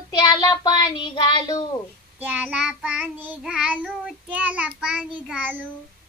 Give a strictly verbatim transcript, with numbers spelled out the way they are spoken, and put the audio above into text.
त्याला पाणी घालू. त्याला पाणी घालू, त्याला पाणी घालू.